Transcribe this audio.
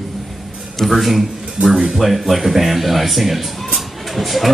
The version where we play it like a band and I sing it, which I don't